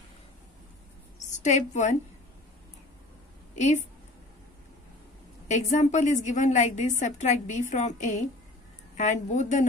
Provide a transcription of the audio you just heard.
Step 1. If example is given like this, subtract B from A and both the